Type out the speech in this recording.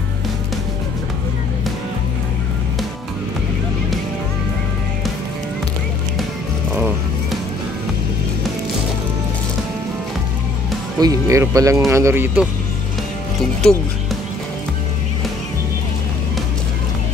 Oh. Uy, meron palang ano rito. Tugtog.